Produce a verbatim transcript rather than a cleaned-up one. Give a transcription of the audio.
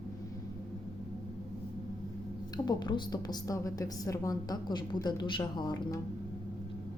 Або просто поставити в сервант, також буде дуже гарно.